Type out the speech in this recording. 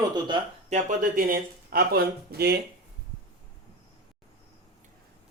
होत होता. त्या पद्धतीनेच आपण जे.